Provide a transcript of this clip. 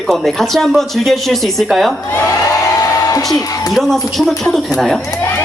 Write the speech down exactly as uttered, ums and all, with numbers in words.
건데 같이 한번 즐겨주실 수 있을까요? 혹시 일어나서 춤을 춰도 되나요?